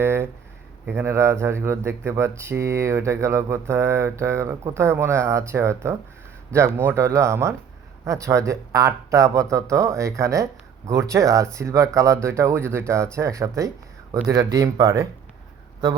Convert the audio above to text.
এখানে রাজহাঁসগুলো দেখতে পাচ্ছি। ওইটা গেল কোথায়, ওইটা গেল কোথায়, মনে আছে হয়তো। যাক, মোট হলো আমার, হ্যাঁ, 6 2 8টা আপাতত এখানে ঘুরছে। আর সিলভার কালার দুইটা, ওই যে দুইটা আছে একসাথেই, ওই দুইটা ডিম পাড়ে। তো।